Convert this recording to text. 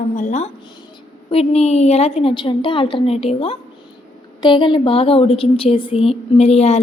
వల్ల వీటిని ఎలా తినొచ్చు అంటే ఆల్టర్నేటివ్గా తేగల్ని బాగా ఉడికించేసి మిరియాలు.